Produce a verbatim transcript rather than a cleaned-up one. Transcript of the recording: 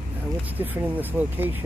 Uh, what's different in this location?